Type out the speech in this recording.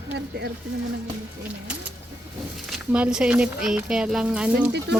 Arte-arte naman ang NFA na yan. Mahal sa NFA, kaya lang ano, 22.